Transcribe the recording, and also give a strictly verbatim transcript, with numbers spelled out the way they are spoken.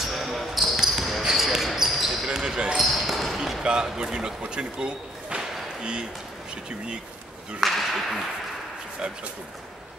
Trenerze, kilka godzin odpoczynku i przeciwnik dużo wyższej półki, przy całym szacunku.